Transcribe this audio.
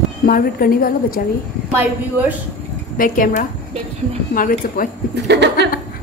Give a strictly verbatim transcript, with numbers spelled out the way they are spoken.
Margaret karne wala bachavi. My viewers. Back camera. Back camera. Margaret support.